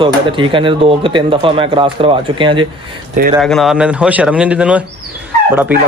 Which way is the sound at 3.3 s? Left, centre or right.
Centre.